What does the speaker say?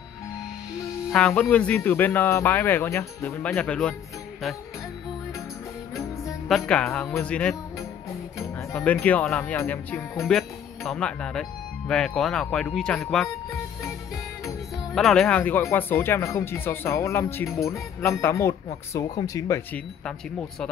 Hàng vẫn nguyên zin từ bên bãi về con nhá, từ bên bãi Nhật về luôn. Đây. Tất cả hàng nguyên zin hết. Đấy, còn bên kia họ làm như nào thì em chịu không biết. Tóm lại là đấy, về có nào quay đúng y chang cho các bác. Bác nào lấy hàng thì gọi qua số cho em là 0966 594 581 hoặc số 0979 891 6.